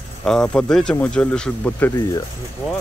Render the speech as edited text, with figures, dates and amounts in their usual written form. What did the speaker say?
А под этим у тебя лежит батарея.